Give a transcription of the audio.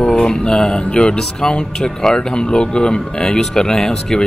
जो discount card हम लोग यूज़ कर रहे हैं उसकी वजह।